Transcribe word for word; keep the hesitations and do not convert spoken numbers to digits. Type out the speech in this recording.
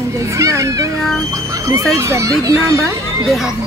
Here and there, besides the big number, they have.